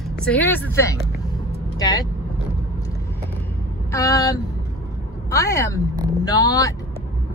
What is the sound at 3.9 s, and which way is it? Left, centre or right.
A woman's voice, centre.